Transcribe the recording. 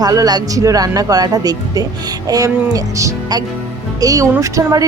ভালো লাগছিল রান্না করাটা দেখতে। এই অনুষ্ঠান বাড়ির।